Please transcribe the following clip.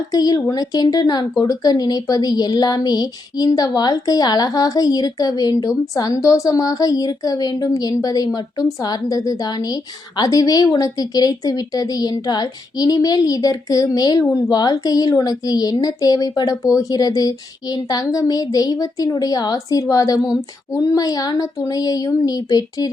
வாழ்க்கையில் உனக்கென்று நான் கொடுக்க நினைப்பது எல்லாமே இந்த வாழ்க்கை அழகாக இருக்க வேண்டும், சந்தோஷமாக இருக்க வேண்டும் என்பதை மட்டும் சார்ந்தது தானே. அதுவே உனக்கு கிடைத்துவிட்டது என்றால் இனிமேல் இதற்கு மேல் உன் வாழ்க்கையில் உனக்கு என்ன தேவைப்பட போகிறது? என் தங்கமே, தெய்வத்தினுடைய ஆசீர்வாதமும் உண்மையான துணையையும் நீ பெற்றிருக்கிறாய்.